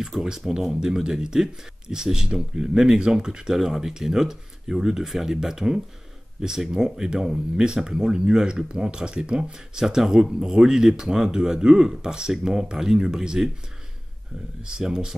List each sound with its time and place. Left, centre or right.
0.1 s speech: centre
14.6 s speech: centre